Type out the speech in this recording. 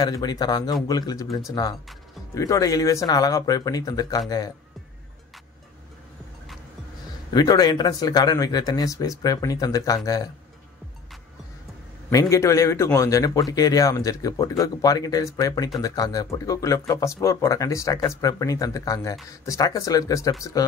Arrange பண்ணி தராங்க. உங்களுக்கு எலிஜிபிள் இருந்துச்சுன்னா வீட்டோட எலிவேஷன் அழகாக ப்ரொவைட் பண்ணி தந்திருக்காங்க. வீட்டோட என்ட்ரன்ஸில் கார்டன் வைக்கிற தனியாக ஸ்பேஸ் ப்ரொவைட் பண்ணி தந்திருக்காங்க. மெயின் கேட் வழியாக வீட்டுக்குள்ள வந்தோடனே போர்ட்டிகோ ஏரியா அமைஞ்சிருக்கு. போர்ட்டிகோக்கு parking tiles provide பண்ணி தந்திருக்காங்க. போர்ட்டிகோக்கு லெஃப்ட்ல ஃபர்ஸ்ட் ஃப்ளோர் போகிற கண்டி ஸ்டாக்கர்ஸ் ப்ரொவைட் பண்ணி தந்திருக்காங்க. இந்த ஸ்டாக்கர்ஸில் இருக்க ஸ்டெப்ஸுக்கு.